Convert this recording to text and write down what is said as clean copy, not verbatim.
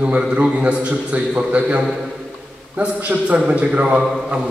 Numer drugi na skrzypce i fortepian. Na skrzypcach będzie grała Anna.